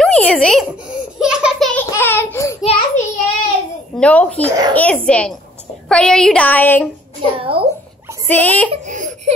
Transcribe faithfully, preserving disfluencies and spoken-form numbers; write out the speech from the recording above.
No, he isn't. Yes, he is. Yes, he is. No, he isn't. Freddie, are you dying? No. See?